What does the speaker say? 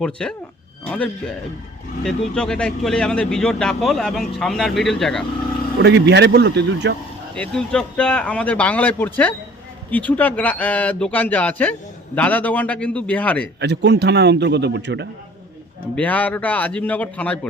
পড়ছে আমাদের তেঁতুল চক। এটা অ্যাকচুয়ালি আমাদের বিজোড় ডাকল এবং সামনার মিডল জায়গা। ওটা কি বিহারে পড়লো তেঁতুল চক? তেঁতুল চকটা আমাদের বাংলায় পড়ছে। কিছুটা দোকান যা আছে, দাদা দোকানটা কিন্তু বিহারে। আচ্ছা, কোন থানার অন্তর্গত পড়ছে ওটা? বিহার, ওটা আজিমনগর থানায় পড়ছে।